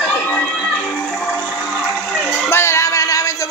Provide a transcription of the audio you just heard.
Malalaman na namin sa